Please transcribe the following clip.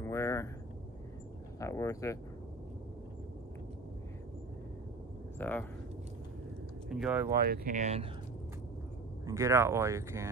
Wear. Not worth it. So enjoy while you can and get out while you can.